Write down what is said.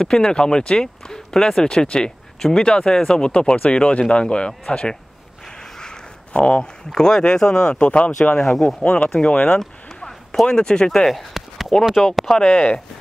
스핀을 감을지 플랫을 칠지 준비 자세에서부터 벌써 이루어진다는 거예요, 사실. 그거에 대해서는 또 다음 시간에 하고, 오늘 같은 경우에는 포핸드 치실 때 오른쪽 팔에